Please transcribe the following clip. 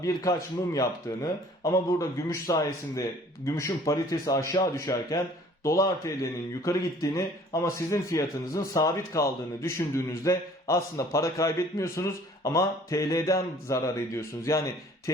Birkaç mum yaptığını ama burada gümüş sayesinde gümüşün paritesi aşağı düşerken dolar TL'nin yukarı gittiğini ama sizin fiyatınızın sabit kaldığını düşündüğünüzde aslında para kaybetmiyorsunuz ama TL'den zarar ediyorsunuz. Yani